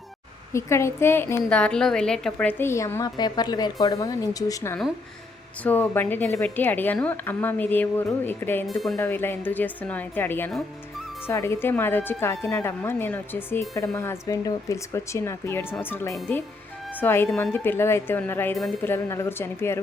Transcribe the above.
ఇక్కడైతే నేను దారిలో వెళ్ళేటప్పుడైతే ఈ అమ్మ పేపర్లు వేరుకోవడం నేను చూసినాను. సో బండి నిలబెట్టి అడిగాను, అమ్మ మీది ఏ ఊరు, ఇక్కడ ఎందుకు ఉండవు, ఇలా ఎందుకు చేస్తున్నావు అని అయితే అడిగాను. సో అడిగితే మాది వచ్చి కాకినాడ అమ్మ, నేను వచ్చేసి ఇక్కడ మా హస్బెండ్ పిలుచుకొచ్చి నాకు 7 సంవత్సరాలు అయింది. సో 5 మంది పిల్లలు అయితే ఉన్నారు. 5 మంది పిల్లలు, నలుగురు చనిపోయారు.